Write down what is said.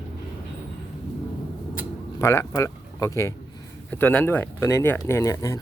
พอละพอละโอเค ตัวนั้นด้วย ตัวนี้เนี่ย